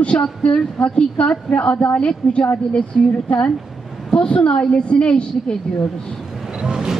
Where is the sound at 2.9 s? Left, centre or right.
Centre.